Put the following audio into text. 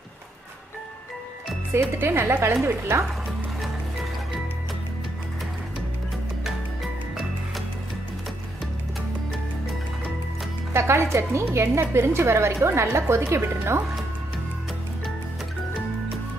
சேர்த்துட்டு நல்லா கலந்து விட்டுலாம். தக்காளி சட்னி எண்ணெய் பிரிஞ்சு வர வரைக்கும் நல்லா கொதிக்க விட்டுறணும்.